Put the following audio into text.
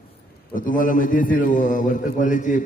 मग तुम्हाला माहिती असेल, वर्तकवाल्याचे.